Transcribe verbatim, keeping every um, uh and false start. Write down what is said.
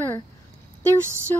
They're so